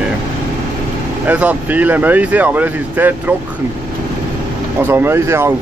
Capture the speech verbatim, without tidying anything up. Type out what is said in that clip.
Es hat viele Mäuse, aber es ist sehr trocken. Also Mäusehaufen.